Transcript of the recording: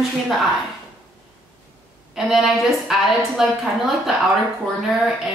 Punch me in the eye. And then I just add it to like kind of like the outer corner.